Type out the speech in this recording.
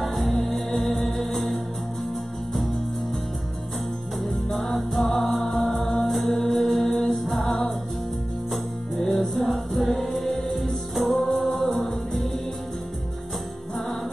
Am. In my Father's house, there's a place for me. I'm